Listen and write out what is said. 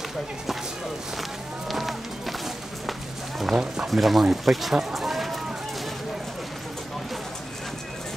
ほら、カメラマンいっぱい来た。